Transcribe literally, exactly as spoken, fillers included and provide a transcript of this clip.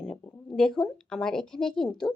নেব। দেখুন, আমার এখানে কিন্তু।